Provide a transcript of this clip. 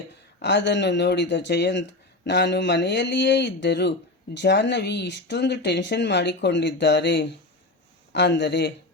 ಅದನ್ನು ನೋಡಿದ ಜಯಂತ್, ನಾನು ಮನೆಯಲ್ಲಿಯೇ ಇದ್ದರೂ ಜಾಹ್ನವಿ ಇಷ್ಟೊಂದು ಟೆನ್ಷನ್ ಮಾಡಿಕೊಂಡಿದ್ದಾರೆ ಅಂದರೆ.